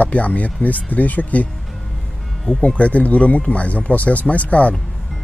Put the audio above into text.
Capeamento nesse trecho aqui. O concreto ele dura muito mais, é um processo mais caro.